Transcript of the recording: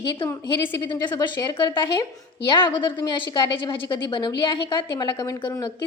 ही recipe तुमच्यासोबत share करत आहे. या अगोदर तुम्ही अशी कारल्याची भाजी कधी बनवली आहे का, ते मला कमेंट करून नक्की.